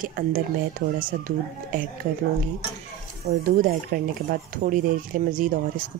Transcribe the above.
के अंदर मैं थोड़ा सा दूध ऐड कर लूँगी और दूध ऐड करने के बाद थोड़ी देर के लिए मज़ीद और इसको।